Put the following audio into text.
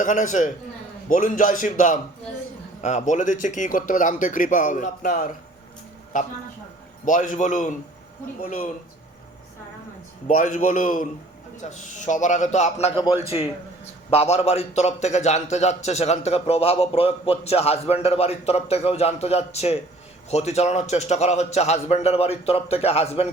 এখানে এসে বলুন জয় শিবধাম। হ্যাঁ, বলে দিচ্ছি কি করতে হবে, ধাম থেকে কৃপা হবে। আপনার বয়স বলুন, বলুন বয়স বলুন। আচ্ছা, সবার আগে তো আপনাকে বলছি, বাবার বাড়ির তরফ থেকে জানতে যাচ্ছে, সেখান থেকে প্রভাব ও প্রয়োগ করছে। হাজব্যান্ডের বাড়ির তরফ থেকেও জানতে যাচ্ছে, ক্ষতি চালানোর চেষ্টা করা হচ্ছে হাজব্যান্ডের বাড়ির তরফ থেকে। হাজব্যান্ড।